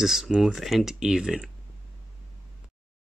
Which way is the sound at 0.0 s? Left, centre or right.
Centre.